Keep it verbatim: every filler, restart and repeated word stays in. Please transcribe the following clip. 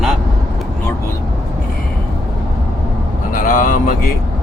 ನೋಡ್ಬೋದು. ನಾನು ಆರಾಮಾಗಿ.